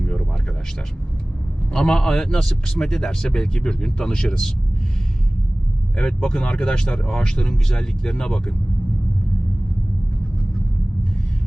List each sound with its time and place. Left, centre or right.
0.0 s a sound: left
1.7 s speech: centre
6.0 s speech: centre